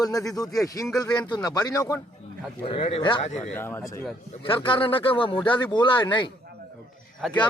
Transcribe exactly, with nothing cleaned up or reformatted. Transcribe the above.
નથી જોતી, સિંગલ રેન તો નભાડી નાખો ને. હે? સરકારને ન કે મોઢાથી બોલાય નહીં. કે.